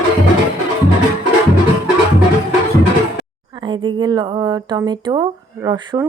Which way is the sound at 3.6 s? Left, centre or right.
Centre.